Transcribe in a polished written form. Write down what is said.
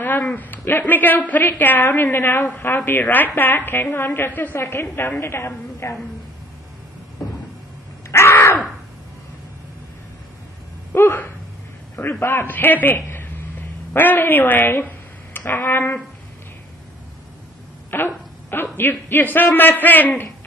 Let me go put it down and then I'll be right back. Hang on just a second. Dum da dum dum. Ow! Ooh, rhubarb's heavy. Well, anyway, oh, you saw my friend.